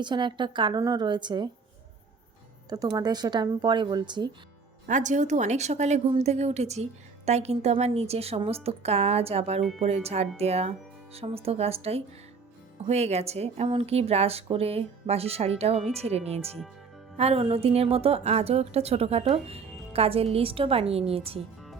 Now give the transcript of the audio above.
পিছনে একটা কারণও রয়েছে, তো তোমাদের সেটা আমি পরে বলছি। আর যেহেতু অনেক সকালে ঘুম থেকে উঠেছি, তাই কিন্তু আমার নিচের সমস্ত কাজ, আবার উপরে ঝাড় দেওয়া সমস্ত কাজটাই হয়ে গেছে। এমনকি ব্রাশ করে বাসি শাড়িটাও আমি ছেড়ে নিয়েছি। আর অন্য দিনের মতো আজও একটা ছোটোখাটো কাজের লিস্টও বানিয়ে নিয়েছি।